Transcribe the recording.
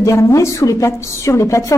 Dernier sur les plateformes.